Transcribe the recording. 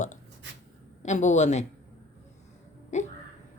ഞാൻ പോവാന്നേ.